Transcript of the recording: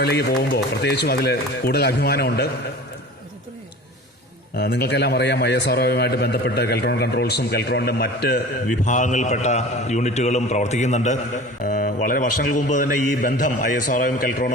ലേക്ക് പോകുമ്പോൾ പ്രത്യേകിച്ചും അതിൽ കൂടുതൽ അഭിമാനമുണ്ട്. നിങ്ങൾക്കെല്ലാം അറിയാം, ISROയുമായിട്ട് ബന്ധപ്പെട്ട് കെൽട്രോൺ കൺട്രോൾസും കെൽട്രോണിന്റെ മറ്റ് വിഭാഗങ്ങളിൽപ്പെട്ട യൂണിറ്റുകളും പ്രവർത്തിക്കുന്നുണ്ട്. വളരെ വർഷങ്ങൾക്ക് മുമ്പ് തന്നെ ഈ ബന്ധം ISROയും കെൽട്രോണും.